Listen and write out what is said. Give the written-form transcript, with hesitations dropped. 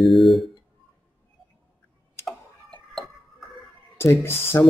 Take some